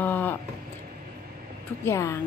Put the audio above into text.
ทุกอย่าง